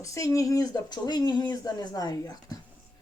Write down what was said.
Осині гнізда, пчолині гнізда, не знаю як там.